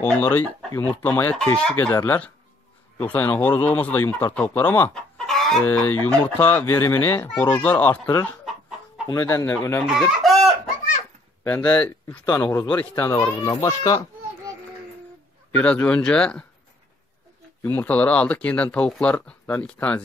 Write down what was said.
Onları yumurtlamaya teşvik ederler. Yoksa yani horoz olmasa da yumurtlar tavuklar ama yumurta verimini horozlar arttırır. Bu nedenle önemlidir. Bende 3 tane horoz var. 2 tane de var bundan başka. Biraz önce yumurtaları aldık. Yeniden tavuklardan 2 tanesi.